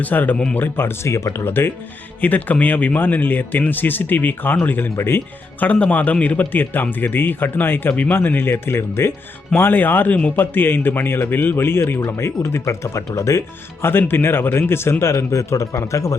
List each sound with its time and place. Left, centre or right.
0.0 s speech: left
2.2 s speech: left
5.6 s speech: left
11.9 s speech: left
14.1 s speech: left